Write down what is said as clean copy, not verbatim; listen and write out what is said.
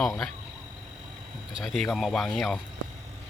อกนะ จะใช้ทีก็มาวางงี้เอา